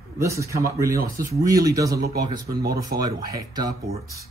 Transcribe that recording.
This has come up really nice. This really doesn't look like it's been modified or hacked up or it's